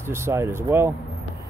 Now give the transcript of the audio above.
This side as well.